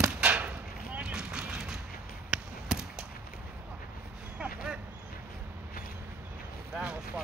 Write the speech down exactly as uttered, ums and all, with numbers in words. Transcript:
I'm on your team. That was fun.